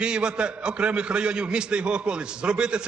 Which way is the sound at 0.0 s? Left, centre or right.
Centre.